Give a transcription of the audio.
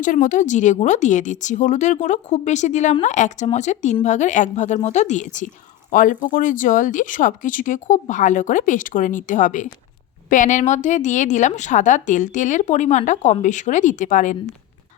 মতো জিরে গুঁড়ো দিয়ে দিচ্ছি। হলুদের গুঁড়ো খুব বেশি দিলাম না, 1 চামচের 3 ভাগের 1 ভাগের মতো দিয়েছি। অল্প করে জল দিয়ে সব কিছুকে খুব ভালো করে পেস্ট করে নিতে হবে। প্যানের মধ্যে দিয়ে দিলাম সাদা তেল। তেলের পরিমাণটা কম বেশি করে দিতে পারেন।